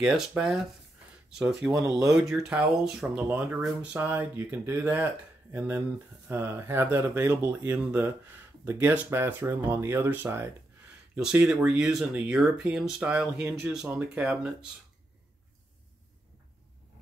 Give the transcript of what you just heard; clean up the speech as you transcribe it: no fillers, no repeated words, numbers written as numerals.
Guest bath. So if you want to load your towels from the laundry room side, you can do that and then have that available in the guest bathroom on the other side. You'll see that we're using the European style hinges on the cabinets.